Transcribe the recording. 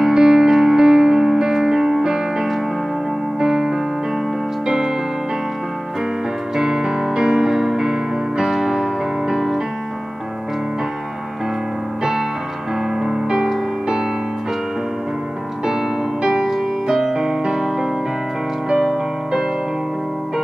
(no speech)